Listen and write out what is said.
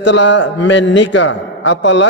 Setelah menikah, apalagi.